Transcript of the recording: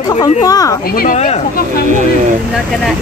Không mua.